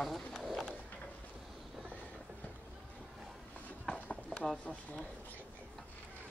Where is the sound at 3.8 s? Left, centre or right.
Left.